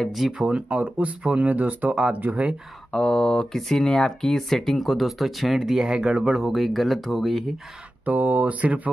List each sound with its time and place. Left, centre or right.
0.1 s speech: centre
0.5 s speech: right
2.9 s speech: centre; by 6.3 s right
6.3 s speech: centre
8.0 s speech: right